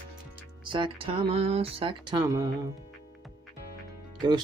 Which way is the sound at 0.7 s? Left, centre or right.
Centre.